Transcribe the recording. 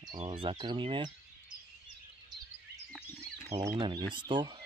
Zakrmíme lovné miesto.